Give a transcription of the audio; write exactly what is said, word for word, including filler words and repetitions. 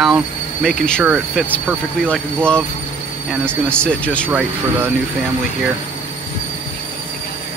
Making sure it fits perfectly like a glove and is gonna sit just right for the new family here.